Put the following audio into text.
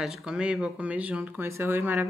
De comer, vou comer junto com esse arroz maravilhoso.